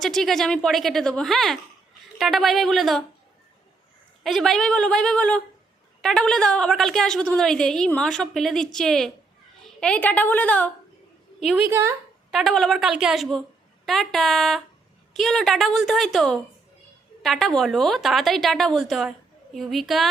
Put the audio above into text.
আচ্ছা ঠিক আছে, আমি পরে কেটে দেবো। হ্যাঁ, tata bye bye বলে দাও। এই যে বাই বাই বলো, বাই বাই বলো, টাটা বলে দাও। আবার কালকে আসবো তোমাদের বাড়িতে। এই মা সব ফেলে দিচ্ছে। এই টাটা বলে দাও ইউবিকা, টাটা বলো, আবার কালকে আসবো। টাটা। কী হলো, টাটা বলতে হয় তো, টাটা বলো তাড়াতাড়ি, টাটা বলতে হয় ইউবিকা।